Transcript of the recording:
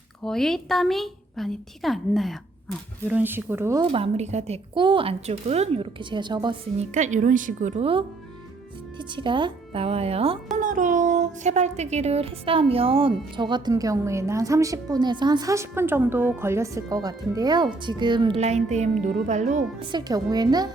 거의 땀이 많이 티가 안 나요. 이런 식으로 마무리가 됐고 안쪽은 이렇게 제가 접었으니까 이런 식으로 스티치가 나와요. 손으로 세발뜨기를 했다면 저 같은 경우에는 한 30분에서 한 40분 정도 걸렸을 것 같은데요. 지금 블라인드엠 노루발로 했을 경우에는